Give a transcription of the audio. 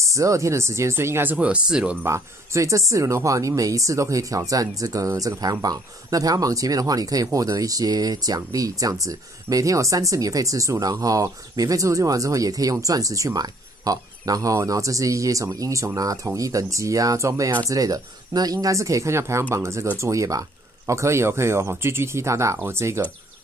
12天的时间，所以应该是会有四轮吧。所以这四轮的话，你每一次都可以挑战这个排行榜。那排行榜前面的话，你可以获得一些奖励，这样子。每天有三次免费次数，然后免费次数用完之后，也可以用钻石去买。好，然后这是一些什么英雄啊、统一等级啊、装备啊之类的。那应该是可以看一下排行榜的这个作业吧？哦，可以哦，可以哦，哈，GGT 大大哦，这个。